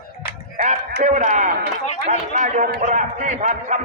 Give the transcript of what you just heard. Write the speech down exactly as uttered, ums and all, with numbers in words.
แอดเทวดาท่านนายกประพีพัฒน์คำ